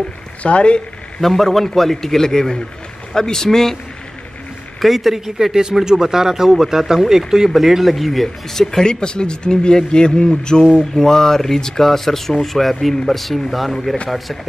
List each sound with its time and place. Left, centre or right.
0.4 s speech: left
1.2 s speech: centre
4.8 s speech: centre
8.8 s speech: left
10.8 s speech: centre